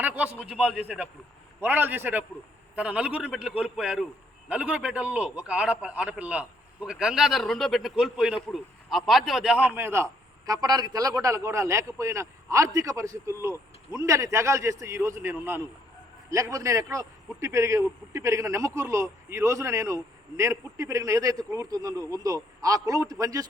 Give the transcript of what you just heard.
మన కోసం ఉద్యమాలు చేసేటప్పుడు, పోరాటాలు చేసేటప్పుడు తన నలుగురిని బిడ్డలు కోల్పోయారు. నలుగురు బిడ్డల్లో ఒక ఆడపిల్ల, ఒక గంగాధర్ రెండో బిడ్డను కోల్పోయినప్పుడు ఆ పార్థివ దేహం మీద కప్పడానికి తెల్లగొడ్డలు కూడా లేకపోయిన ఆర్థిక పరిస్థితుల్లో ఉండని త్యాగాలు చేస్తే ఈ రోజు నేనున్నాను. లేకపోతే నేను ఎక్కడో పుట్టి పెరిగిన నిమ్మకూరులో ఈ రోజున నేను పుట్టి పెరిగిన ఏదైతే కులవృత్తి ఉందో ఆ కులవృత్తి పనిచేసుకు.